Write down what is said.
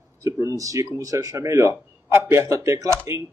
Você pronuncia como você achar melhor. Aperta a tecla Enter.